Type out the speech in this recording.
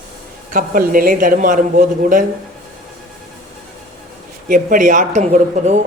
கப்பல் நிலை தடுமாறும் போது கூட எப்படி ஆட்டம் கொடுப்பதோ